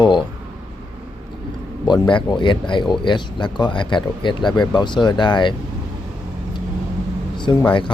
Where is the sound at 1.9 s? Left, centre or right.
Centre.